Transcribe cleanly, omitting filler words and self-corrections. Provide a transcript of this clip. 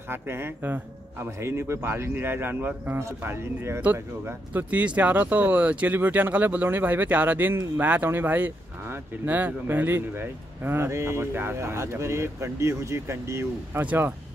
खाते हैं। हाँ। अब है ही नहीं कोई, पाल ही नहीं रहा है जानवर। हाँ। पाल ही नहीं रहेगा तो कैसे होगा? तो तीज त्योहार तो चेली बेटियान का बुलानी भाई, त्यारा दिन मैं तो भाई। हाँ, न पहली भाई। हाँ। अरे हाथ में एक कंडी हुजी कंडी हूँ। अच्छा।